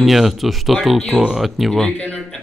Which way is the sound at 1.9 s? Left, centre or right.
Left.